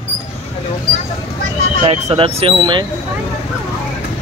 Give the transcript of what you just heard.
का एक सदस्य हूँ मैं।